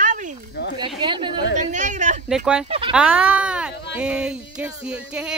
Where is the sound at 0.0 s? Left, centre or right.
Right.